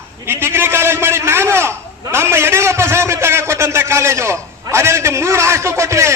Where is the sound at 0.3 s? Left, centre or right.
Right.